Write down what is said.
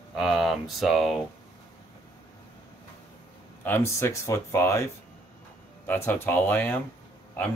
So I'm 6'5". That's how tall I am. I'm